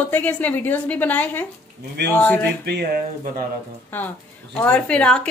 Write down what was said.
होते कि इसने वीडियोस भी बनाए हैं। मैं भी उसी दिन पे ही आया, बना रहा था। हाँ, और फिर आके।